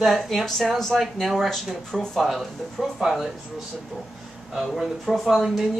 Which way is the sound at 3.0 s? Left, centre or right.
Centre.